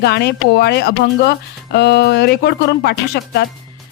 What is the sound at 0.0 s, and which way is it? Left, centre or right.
Speech, left.